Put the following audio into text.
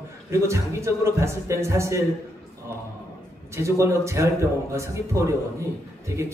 그리고 장기적으로 봤을 때는 사실 제주권역 재활병원과 서귀포의료원이 되게